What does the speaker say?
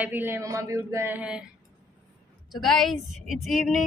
P लें, मम्मा भी उठ गए हैं। तो guys it's evening.